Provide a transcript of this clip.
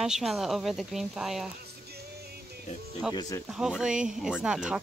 Marshmallow over the green fire. It gives it Hopefully it's not toxic.